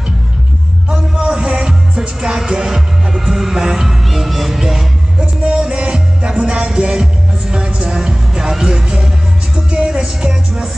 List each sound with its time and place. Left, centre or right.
0.8 s music: centre
1.7 s music: centre
3.1 s music: centre
4.1 s music: centre
5.2 s music: right